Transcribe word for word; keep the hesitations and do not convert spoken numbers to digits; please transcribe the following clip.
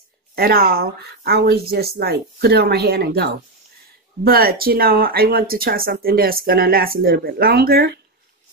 at all. I always just like put it on my head and go. But, you know, I want to try something that's gonna last a little bit longer.